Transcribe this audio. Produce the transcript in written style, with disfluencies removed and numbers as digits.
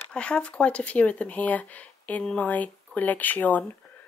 I have quite a few of them here in my collection.